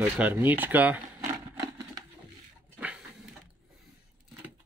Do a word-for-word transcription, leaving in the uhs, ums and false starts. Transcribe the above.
Karmniczka.